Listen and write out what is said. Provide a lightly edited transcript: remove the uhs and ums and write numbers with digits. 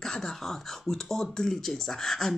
Guard the heart with all diligence, and